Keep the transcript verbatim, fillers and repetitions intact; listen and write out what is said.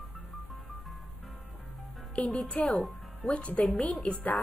In detail, which they mean is that.